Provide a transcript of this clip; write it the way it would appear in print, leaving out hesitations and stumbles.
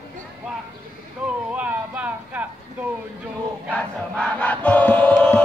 Wah, tua bangka, tunjukkan semangatmu.